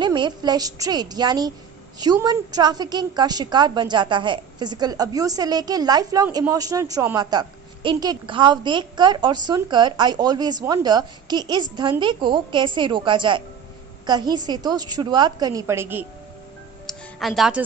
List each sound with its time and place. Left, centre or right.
0.0 s a woman's voice: centre
16.8 s music: centre